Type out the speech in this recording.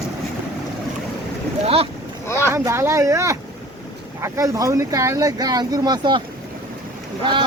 काम झाला या. आकाश भाऊनी काढलाय गांगूर मासा.